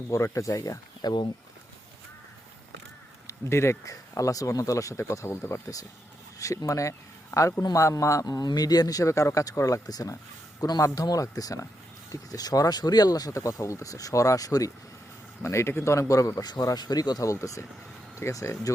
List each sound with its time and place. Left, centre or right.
0.1 s speech: left
3.5 s a man's voice: left
15.4 s speech: left
16.4 s speech: left